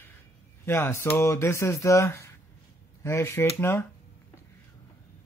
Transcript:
Yeah, so this is the hair straightener.